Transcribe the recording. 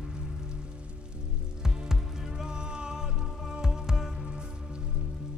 Here are the moments.